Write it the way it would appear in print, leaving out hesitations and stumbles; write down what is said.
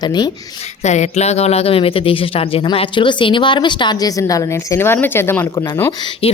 అని. సరే ఎట్లాగోలాగా మేమైతే దీక్ష స్టార్ట్ చేసినాము. యాక్చువల్గా శనివారమే స్టార్ట్ చేసి ఉండాలి, నేను శనివారమే చేద్దాం అనుకున్నాను. ఈ